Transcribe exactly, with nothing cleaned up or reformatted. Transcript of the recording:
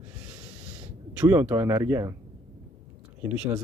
Czują tę energię. Hindusi nazywają.